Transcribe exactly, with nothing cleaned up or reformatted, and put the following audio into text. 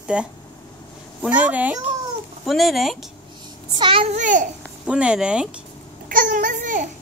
De. Bu ne renk? Bu ne renk? Sarı. Bu ne renk? Kırmızı.